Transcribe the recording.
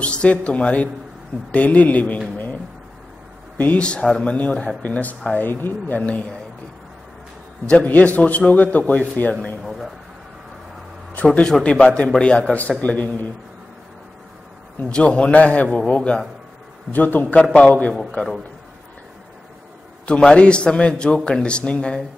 उससे तुम्हारी daily living में पीस, हार्मनी और हैप्पीनेस आएगी या नहीं आएगी? जब ये सोच लोगे तो कोई फियर नहीं होगा। छोटी छोटी बातें बड़ी आकर्षक लगेंगी। जो होना है वो होगा, जो तुम कर पाओगे वो करोगे। तुम्हारी इस समय जो कंडीशनिंग है,